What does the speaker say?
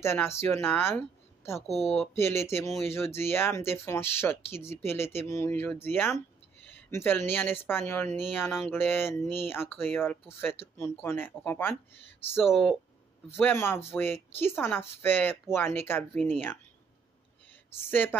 Entènasyonal, tankou Pele te mouri jodi a, m te fè yon short ki di Pele te mouri jodi a. M fè l ni an espanyòl, ni an anglè, ni an kreyòl pou fè tout moun konnen, ou konprann? So, vrèman vre, kisa n ap fè pou ane k ap vini an? Se pa.